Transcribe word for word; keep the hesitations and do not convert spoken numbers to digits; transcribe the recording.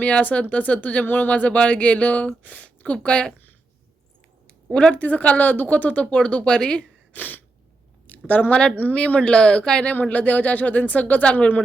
असं तसं, तुझ्यामुळं माझं बाळ गेलं, खूप काय. उलट तिचं काल दुखत होतं पोट दुपारी, तर मला मी म्हटलं काय नाही, म्हटलं देवाच्या आशीर्वादाने सगळं चांगलं होईल.